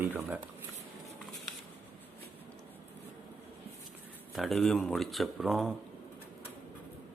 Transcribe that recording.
தடவிக்கோங்க. தடவி முடித்தப்புறம்.